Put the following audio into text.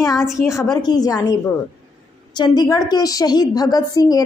आज की खबर की जानिब। चंडीगढ़ के शहीद भगत सिंह।